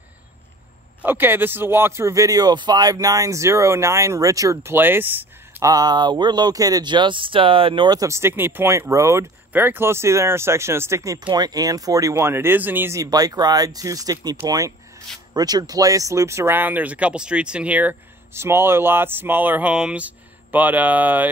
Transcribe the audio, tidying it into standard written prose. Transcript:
Okay, this is a walkthrough video of 5909 Richard Place. We're located just north of Stickney Point Road, very close to the intersection of Stickney Point and 41. It is an easy bike ride to Stickney Point. Richard Place loops around. There's a couple streets in here. Smaller lots, smaller homes, but